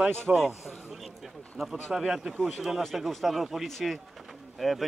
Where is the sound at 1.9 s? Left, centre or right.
Centre.